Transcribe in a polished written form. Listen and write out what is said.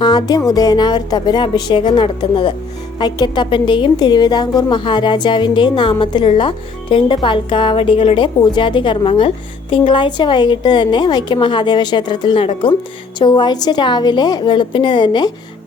ആദ്യം ഉദയനാപുരത്തപ്പന് അഭിഷേകം നടത്തുന്നത്. വൈക്കത്തപ്പന്റെയും തിരുവിതാംകൂർ മഹാരാജാവിന്റെയും നാമത്തിലുള്ള 2 പാൽക്കാവടികളുടെ പൂജാതി കർമ്മങ്ങൾ തിങ്കളാഴ്ച വൈകിട്ട് തന്നെ വൈക്കം മഹാദേവ ക്ഷേത്രത്തിൽ നടക്കും. ചൊവ്വാഴ്ച രാവിലെ വെളുപ്പിന് തന്നെ